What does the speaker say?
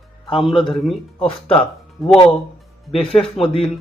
आम्लधर्मी असतात व बेसेसमधील.